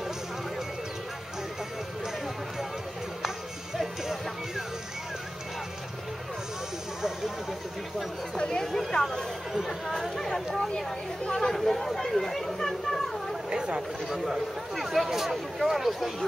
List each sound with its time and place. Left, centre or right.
3.7 s music: centre
8.4 s speech: centre
9.5 s speech: centre
9.8 s speech: centre
11.3 s chatter: centre
13.5 s chatter: right
14.0 s speech: centre